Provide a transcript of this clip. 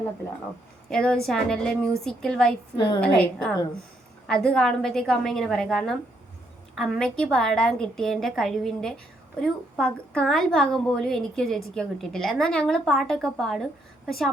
കേരളത്തിലാണോ ഏതോ ഒരു ചാനലിലെ മ്യൂസിക്കൽ വൈഫ് അല്ലേ? അത് കാണുമ്പോഴത്തേക്കും അമ്മ ഇങ്ങനെ പറയും, കാരണം അമ്മയ്ക്ക് പാടാൻ കിട്ടിയതിന്റെ കഴിവിന്റെ ഒരു കാൽ ഭാഗം പോലും എനിക്കോ ചേച്ചിക്കോ കിട്ടിയിട്ടില്ല. എന്നാൽ ഞങ്ങൾ പാട്ടൊക്കെ പാടും, പക്ഷെ.